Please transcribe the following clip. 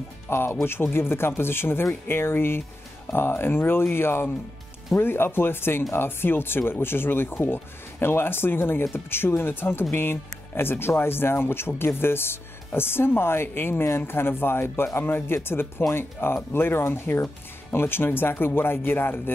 Which will give the composition a very airy and really, really uplifting feel to it, which is really cool. And lastly, you're going to get the patchouli and the tonka bean as it dries down, which will give this a semi-Amen kind of vibe. But I'm going to get to the point later on here and let you know exactly what I get out of this.